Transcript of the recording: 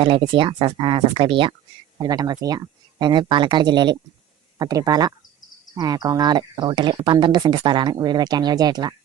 Like ചെയ്യുക, subscribe ചെയ്യുക, bell button press ചെയ്യുക. അതായത് പാലക്കാട് ജില്ലയിൽ പത്തിരിപ്പാല കോങ്ങാട് റൂട്ടിൽ 12 സെൻറ്റ് സ്ഥലമാണ്. വീട് വെക്കാൻ അനുയോജ്യമായിട്ടുള്ള.